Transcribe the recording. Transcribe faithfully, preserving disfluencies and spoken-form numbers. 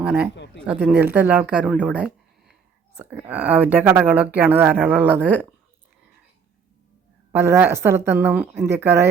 അങ്ങനെ സൗത്ത് ഇന്ത്യയിലത്തെ എല്ലാ ആൾക്കാരും ഉണ്ട് ഇവിടെ. അവരുടെ കടകളൊക്കെയാണ് ധാരാളം ഉള്ളത്. പല സ്ഥലത്തുനിന്നും ഇന്ത്യക്കാരായ.